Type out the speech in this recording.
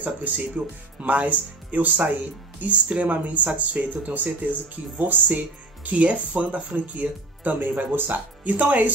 A princípio, mas eu saí extremamente satisfeito. Eu tenho certeza que você que é fã da franquia também vai gostar. Então é isso.